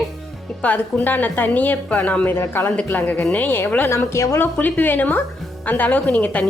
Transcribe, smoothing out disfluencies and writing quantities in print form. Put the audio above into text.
இப்போ அதுக்குண்டான தண்ணியை இப்போ நாம் இதில் கலந்துக்கலாங்க கண்ணு. நமக்கு எவ்வளோ புளிப்பு வேணுமோ அந்த அளவுக்கு நீங்கள் தண்ணி.